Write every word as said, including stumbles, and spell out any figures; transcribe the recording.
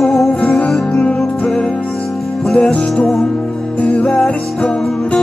Wütend bist und der Sturm über dich kommt.